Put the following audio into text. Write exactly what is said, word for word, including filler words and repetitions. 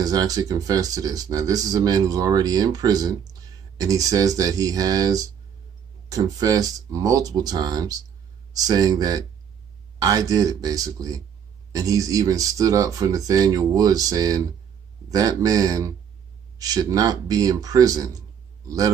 Has actually confessed to this. Now, this is a man who's already in prison, and he says that he has confessed multiple times, saying that I did it, basically. And he's even stood up for Nathaniel Woods, saying that man should not be in prison, let